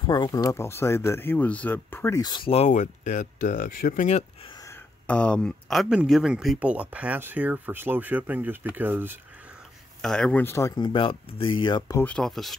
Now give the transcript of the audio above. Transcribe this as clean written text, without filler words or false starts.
Before I open it up, I'll say that he was pretty slow at shipping it. I've been giving people a pass here for slow shipping just because everyone's talking about the post office.